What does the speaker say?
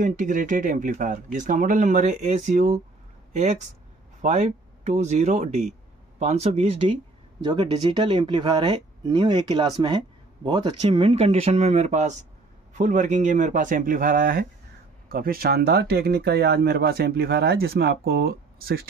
Integrated amplifier, जिसका model number है SUX520D 520D, जो कि डिजिटल एम्पलीफायर है, न्यू ए क्लास में है। बहुत अच्छी मिंट कंडीशन में मेरे पास फुल वर्किंग ये मेरे पास एम्पलीफायर आया है। काफ़ी शानदार टेक्निक का ये आज मेरे पास एम्पलीफायर आया है, जिसमें आपको 60।